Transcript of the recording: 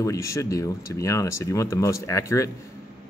What you should do, to be honest, if you want the most accurate,